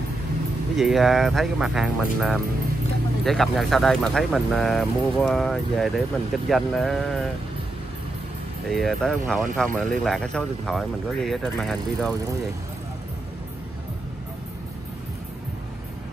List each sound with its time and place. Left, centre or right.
0.7 s speech: centre
8.6 s speech: centre